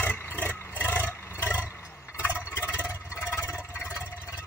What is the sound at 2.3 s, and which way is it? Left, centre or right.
Vehicle, left.